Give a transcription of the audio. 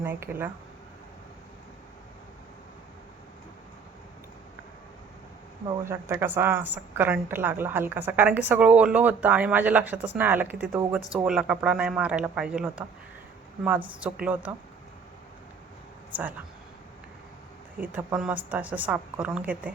नाही केलं. बघू शकता कसा असा करंट लागला हलकासा, कारण की सगळं ओलं होतं आणि माझ्या लक्षातच नाही आलं की तिथं उगाच ओला कपडा नाही मारायला पाहिजे होता, माझं चुकलं होतं. चला, इथं पण मस्त असं साफ करून घेते.